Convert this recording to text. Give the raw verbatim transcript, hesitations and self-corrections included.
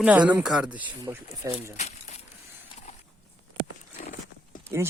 Bu ne? Canım kardeşim. Baş, efendim canım.